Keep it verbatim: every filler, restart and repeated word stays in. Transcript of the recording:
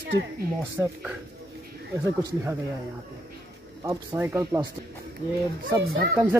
Plastic mosaic ऐसे कुछ लिखा गया है यहाँ पे। अब साइकिल प्लास्टिक, ये सब ढक्कन से।